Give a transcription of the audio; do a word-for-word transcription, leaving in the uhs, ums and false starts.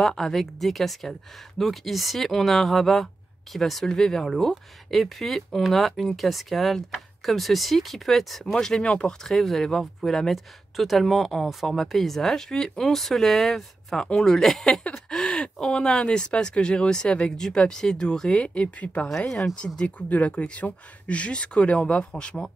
Avec des cascades. Donc ici, on a un rabat qui va se lever vers le haut et puis on a une cascade comme ceci qui peut être, moi je l'ai mis en portrait, vous allez voir, vous pouvez la mettre totalement en format paysage. Puis on se lève, enfin on le lève, on a un espace que j'ai rehaussé avec du papier doré et puis pareil, une petite découpe de la collection juste collée en bas, franchement.